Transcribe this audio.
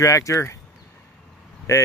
Tractor. Hey,